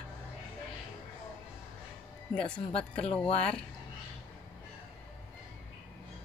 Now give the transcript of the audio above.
Nggak sempat keluar.